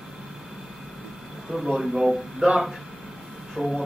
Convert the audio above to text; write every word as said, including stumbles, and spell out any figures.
Could really go duct. So.